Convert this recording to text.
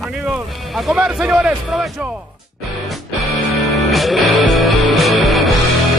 Bienvenidos. A comer, señores, provecho.